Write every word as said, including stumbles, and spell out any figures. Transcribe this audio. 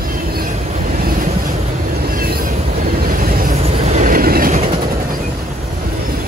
(no speech)